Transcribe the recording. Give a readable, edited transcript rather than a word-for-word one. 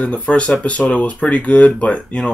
In the first episode, it was pretty good, but you know,